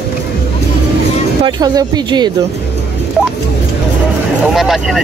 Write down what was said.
Pode fazer o pedido. Uma batida.